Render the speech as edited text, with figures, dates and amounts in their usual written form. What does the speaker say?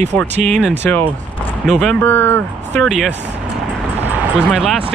14 until November 30th was my last